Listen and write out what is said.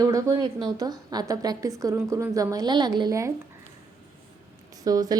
एवढं पण येत नव्हतं. आता प्रॅक्टिस करून करून जमायला लागलेले आहेत. सो चला.